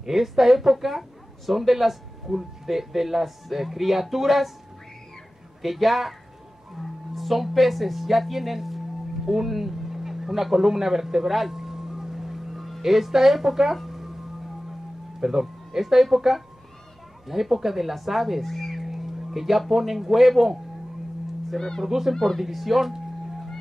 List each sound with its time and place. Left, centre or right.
0.0 s speech: centre
5.6 s speech: centre
11.5 s music: centre
15.1 s speech: centre
18.4 s speech: centre
18.9 s speech: centre
21.5 s speech: centre
21.8 s speech: centre
22.4 s speech: centre